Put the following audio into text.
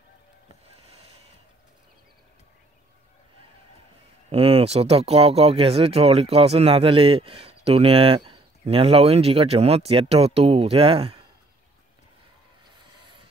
Xuas tog ko ko kiag xwb, tsuas li ko xwb ntag thiaj li tus niag hlau ib ntsis koj tseem muab txiav raug tus thiab.